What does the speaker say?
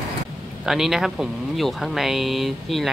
ตอนนี้นะครับผมอยู่ข้างในที่